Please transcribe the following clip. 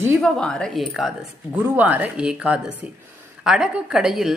ஜீவவார ஏகாதசி, குருவார ஏகாதசி. அடகு கடையில்